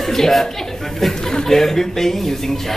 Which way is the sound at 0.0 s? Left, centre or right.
Centre.